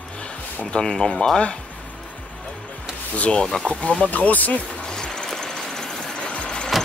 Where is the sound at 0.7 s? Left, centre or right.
Centre.